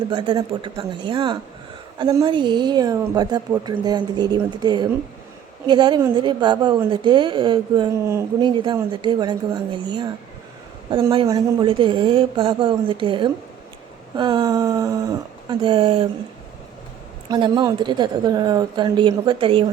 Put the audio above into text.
பர்தா தான் போட்டிருப்பாங்க இல்லையா? அந்த மாதிரி பர்தா போட்டிருந்த அந்த லேடி வந்துட்டு எல்லோரும் வந்துட்டு பாபாவை வந்துட்டு குனிந்து தான் வந்துட்டு வணங்குவாங்க இல்லையா? அந்த மாதிரி வணங்கும் பொழுது பாபா வந்துட்டு அந்த அந்த அம்மா வந்துட்டு தன்னுடைய முகத்திரையை.